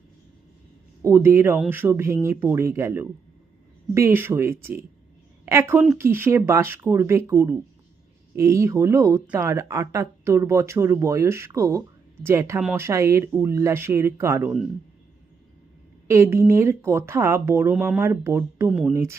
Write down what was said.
ওদের অংশ ভেঙে পড়ে গেল। বেশ হয়েছে, এখন কিসে বাস করবে করুক। এই হলো তাঁর 78 বছর বয়স্ক জ্যাঠামশায়ের উল্লাসের কারণ। এদিনের কথা বড় মামার বড্ড মনে ছিল।